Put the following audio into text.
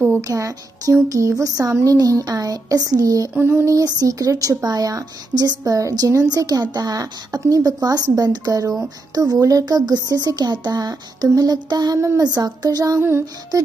है क्योंकि वो सामने नहीं आए, इसलिए उन्होंने ये सीक्रेट छुपाया। जिस पर जिन उनसे कहता है अपनी बकवास बंद करो। तो वो लड़का गुस्से से कहता है तुम्हें लगता है मैं मजाक कर रहा हूँ? तो।